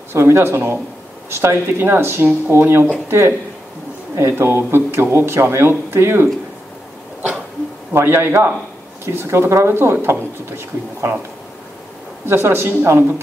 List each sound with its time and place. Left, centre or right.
0.1 s speech: right
7.9 s speech: right
12.3 s speech: right